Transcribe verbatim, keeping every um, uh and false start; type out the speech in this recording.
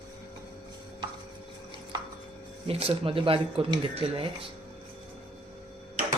मिक्सरमध्ये बारीक करून घेतलेले आहे.